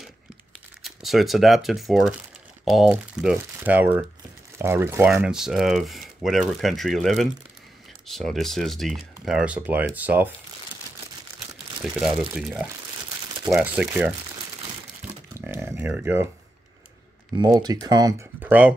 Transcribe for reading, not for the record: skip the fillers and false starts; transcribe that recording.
So it's adapted for all the power requirements of whatever country you live in. So this is the power supply itself. Take it out of the plastic here. And here we go. Multicomp Pro.